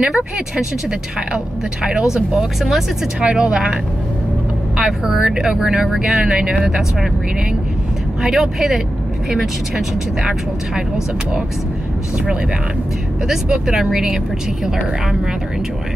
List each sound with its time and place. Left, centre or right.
0.0 s a woman's voice: centre
3.2 s a woman's voice: right
8.2 s a woman's voice: centre
13.3 s a woman's voice: centre